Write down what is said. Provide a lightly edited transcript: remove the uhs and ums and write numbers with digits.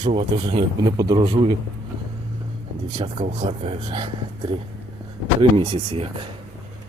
Подорожувати вже не подорожую. Дівчатка у Харкові вже 3 місяці як.